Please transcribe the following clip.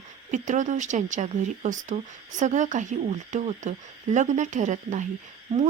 पितृदोष ज्यांच्या घरी असतो सगळं काही उलटं होतं, लग्न ठरत नाही. मूल.